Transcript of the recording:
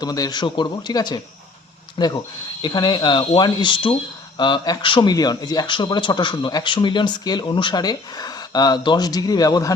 তোমাদের শো করব, ঠিক আছে? দেখো, এখানে 1:100 মিলিয়ন, এই যে 100-র পরে ছটা শূন্য, 100 মিলিয়ন স্কেল অনুসারে 10 ডিগ্রি ব্যবধান।